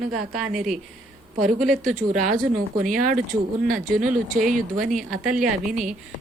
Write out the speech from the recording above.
గాక అనిరి. పరుగులెత్తుచు రాజును కొనియాడుచు ఉన్న జనులు చేయు ధ్వని అతల్యా విని.